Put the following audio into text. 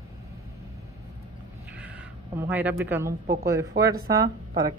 Vamos a ir aplicando un poco de fuerza para que